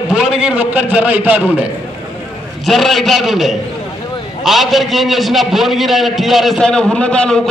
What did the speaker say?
భువనగిరి ఒక్కటి జర్ర ఇటాటు ఉండే, జర్ర ఇటాటు ఉండే. ఆఖరికి ఏం చేసినా భువనగిరి ఆయన టీఆర్ఎస్ ఆయన ఉన్నతాన్ని.